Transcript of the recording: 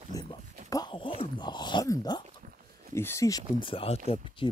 Mais ma parole, ma ramda. Ici, je peux me faire attaquer.